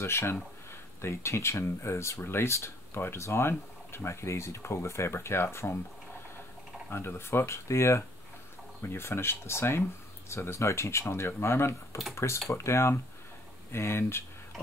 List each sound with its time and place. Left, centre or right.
0.0 s speech: left
6.9 s speech: left
8.8 s speech: left